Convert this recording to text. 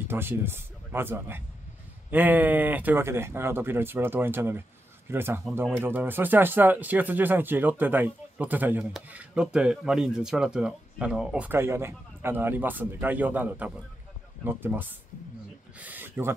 ってほしいです。まずはね。というわけで、中田ピロリ千葉ロッテ応援チャンネル。ピロリさん、本当におめでとうございます。そして明日、4月13日、ロッテ対、ロッテ対じゃない、ロッテマリーンズ、千葉ロッテの、オフ会がね、ありますんで、概要など多分、載ってます。よかっ